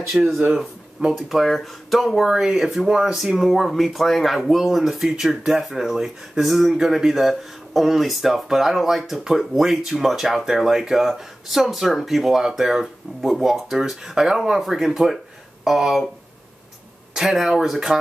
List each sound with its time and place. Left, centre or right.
0.1 s speech: right
1.1 s speech: centre
17.1 s speech: centre